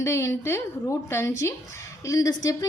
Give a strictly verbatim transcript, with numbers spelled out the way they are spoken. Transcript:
Into root அஞ்சு. இல்லை, இந்த ஸ்டெப்.